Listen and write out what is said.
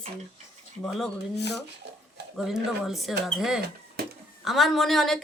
বলো গোবিন্দ। গোবিন্দ বলছে, রাধে, আমার মনে অনেক।